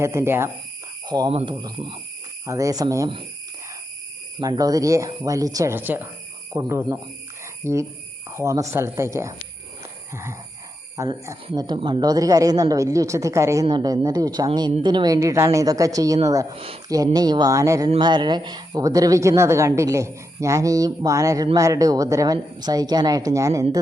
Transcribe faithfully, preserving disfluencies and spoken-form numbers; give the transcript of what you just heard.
അദ്ദേഹത്തിന്റെ ആ ഹോമം തുടർന്നു. അതേസമയം മണ്ഡോദരിയെ വലിച്ചിഴച്ച് കൊണ്ടുവന്നു ഈ ഹോമസ്ഥലത്തേക്ക്. അത് എന്നിട്ട് മണ്ഡോദരി കരയുന്നുണ്ട്, വലിയ ഉച്ചത്തിൽ കരയുന്നുണ്ട്. എന്നിട്ട് ചോദിച്ചു, അങ്ങ് എന്തിനു വേണ്ടിയിട്ടാണ് ഇതൊക്കെ ചെയ്യുന്നത്? എന്നെ ഈ വാനരന്മാരെ ഉപദ്രവിക്കുന്നത് കണ്ടില്ലേ? ഞാൻ ഈ വാനരന്മാരുടെ ഉപദ്രവം സഹിക്കാനായിട്ട് ഞാൻ എന്ത്